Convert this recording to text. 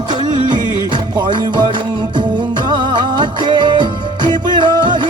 ചൊല്ലി പാഞ്ഞു വരും പൂങ്കാറ്റേ. ഇബ്രാഹിം.